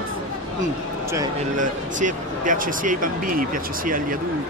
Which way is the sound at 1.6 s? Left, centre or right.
Right.